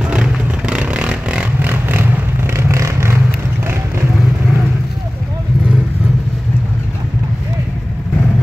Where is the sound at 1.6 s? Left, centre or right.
Right.